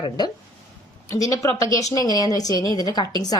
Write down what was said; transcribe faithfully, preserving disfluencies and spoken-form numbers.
ഇതിന്റെ പ്രൊപ്പഗേഷൻ എങ്ങനെയാന്ന് വെച്ച് കഴിഞ്ഞാൽ ഇതിന്റെ കട്ടിങ്സ്.